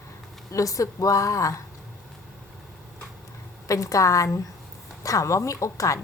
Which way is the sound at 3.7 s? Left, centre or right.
Left.